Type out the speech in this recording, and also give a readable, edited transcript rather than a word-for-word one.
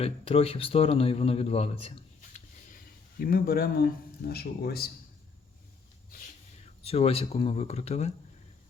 Трохи в сторону, і воно відвалиться. І ми беремо нашу ось, цю ось, яку ми викрутили.